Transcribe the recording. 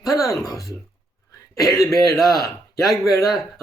ಫಲ ಅನುಭವಿಸೋದು. ಇದು ಬೇಡ. ಯಾಕೆ ಬೇಡ?